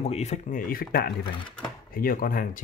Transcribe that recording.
Một cái effect đạn thì phải, thế như là con hàng.